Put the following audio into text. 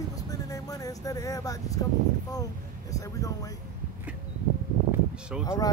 People spending their money instead of everybody just coming with the phone and say we gonna wait. You sure. All right.